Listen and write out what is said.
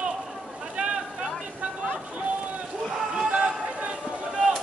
가장 깜찍하고 귀여운 유다 팬은 누구죠?